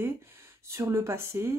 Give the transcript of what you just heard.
Sur le passé.